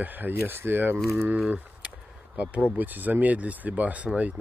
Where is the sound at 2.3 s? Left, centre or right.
Centre.